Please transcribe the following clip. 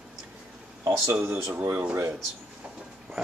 Also, those are Royal Reds.